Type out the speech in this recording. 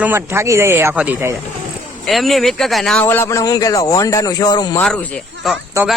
થાકી જઈએ આખો દી થાય. એમની મિત કાકા ના ઓલા પણ હું કેતો હોન્ડા નું શોરૂમ મારું છે તો.